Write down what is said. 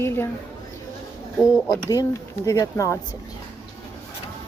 По 1,19.